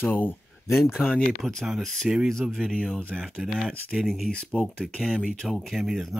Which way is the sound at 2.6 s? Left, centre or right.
Centre.